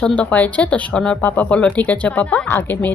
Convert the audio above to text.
হয়েছে। তো সোনার পাপা বললো ঠিক আছে পাপা, আগে মেয়ে।